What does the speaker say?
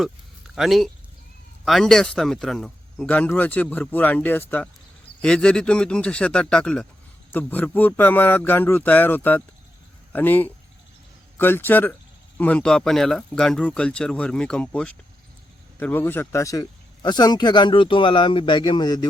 आणि अंडे असतात मित्रांनो, गांडुळाचे भरपूर अंडे असतात. हे जरी तुम्ही तुमच्या शेतात टाकलं तर भरपूर प्रमाणात गांडूळ तयार होतात आणि कल्चर म्हणतो आपण याला, गांडूळ कल्चर, व्हर्मी कंपोस्ट. तर बघू शकता, असे असंख्य गांडूळ तुम्हाला आम्ही बॅगेमध्ये देऊ.